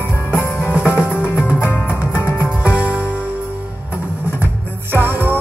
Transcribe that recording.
ואפשר.